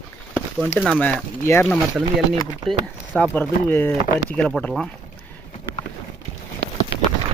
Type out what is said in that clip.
இப்போ வந்துட்டு நம்ம ஏறின மரத்துலேருந்து இளநீ புட்டு சாப்பிட்றதுக்கு பறித்து கீழே போட்டுடலாம்.